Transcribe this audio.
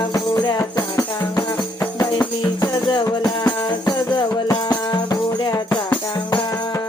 घोड्याचा टांगा. बाईनी सजवला सजवला घोड्याचा टांगा.